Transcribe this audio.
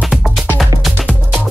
(no speech)